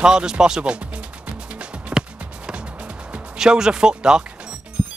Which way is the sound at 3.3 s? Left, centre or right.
Centre.